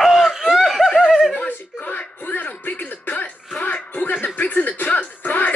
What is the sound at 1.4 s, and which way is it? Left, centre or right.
Music, left.